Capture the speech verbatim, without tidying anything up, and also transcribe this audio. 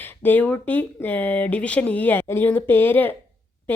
Devutty division E ആയി. എനിക്കൊന്ന് പേര്.